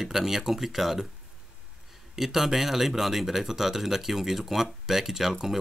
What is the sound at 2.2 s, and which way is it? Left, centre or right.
Speech, centre.